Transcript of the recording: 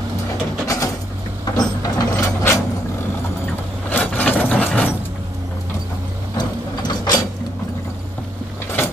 (no speech)